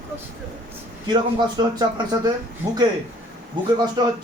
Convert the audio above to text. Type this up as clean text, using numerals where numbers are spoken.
কষ্ট হচ্ছে। কীরকম কষ্ট হচ্ছে আপনার সাথে? বুকে বুকে কষ্ট হচ্ছে।